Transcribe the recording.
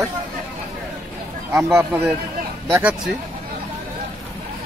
আমরা আপনাদের দেখাচ্ছি।